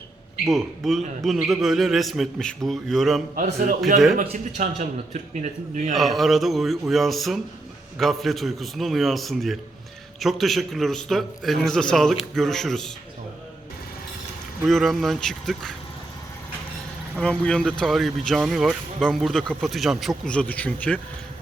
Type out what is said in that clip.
Bu. Bunu da böyle resmetmiş bu yörem Ara sıra pide. uyandırmak için de çan çalınır. Türk milletinin dünyaya. Arada uyansın, gaflet uykusundan uyansın diye. Çok teşekkürler usta. Elinize sağlık. Görüşürüz. Bu yöremden çıktık. Hemen bu yanında tarihi bir cami var. Ben burada kapatacağım. Çok uzadı çünkü.